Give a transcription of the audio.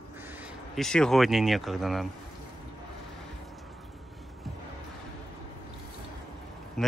И сегодня некогда нам.